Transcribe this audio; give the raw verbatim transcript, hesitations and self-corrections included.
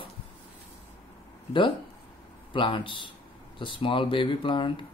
the plants, the small baby plant.